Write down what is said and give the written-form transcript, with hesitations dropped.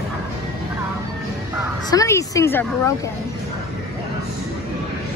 Some of these things are broken.